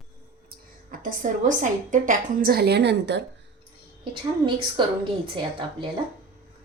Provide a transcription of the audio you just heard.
आता सर्व साहित्य टाकून झाल्यानंतर हे छान मिक्स करून घ्यायचं आहे आता आपल्याला.